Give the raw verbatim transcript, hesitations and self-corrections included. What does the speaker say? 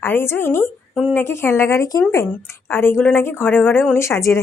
আর এই যে ইনি, উনি নাকি খেলনা গাড়ি কিনবেন, আর এগুলো নাকি ঘরে ঘরে উনি সাজিয়ে।